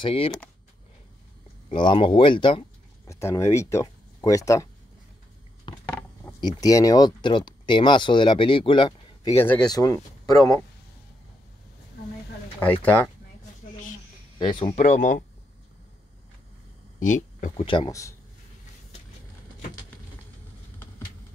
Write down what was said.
Seguir. Lo damos vuelta. Está nuevito, cuesta. Y tiene otro temazo de la película. Fíjense que es un promo. Ahí está. Es un promo. Y lo escuchamos.